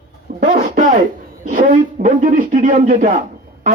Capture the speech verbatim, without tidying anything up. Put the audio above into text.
দশটায় শহীদ মঞ্জুর স্টেডিয়াম যেটা।